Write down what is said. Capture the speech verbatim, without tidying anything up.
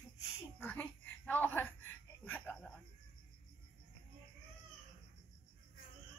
No,